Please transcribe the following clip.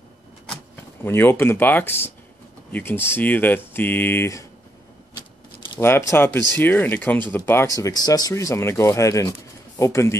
When you open the box, you can see that the laptop is here and it comes with a box of accessories. I'm going to go ahead and open the